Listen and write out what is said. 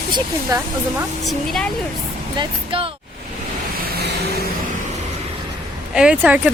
Bu şekilde o zaman şimdi ilerliyoruz. Let's go. Evet arkadaşlar.